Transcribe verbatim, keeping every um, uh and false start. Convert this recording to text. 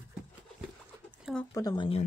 생각보다 많이 안.